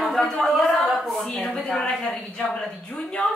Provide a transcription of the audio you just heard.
Non vedo l'ora, sì, non vedo l'ora che arrivi già quella di giugno.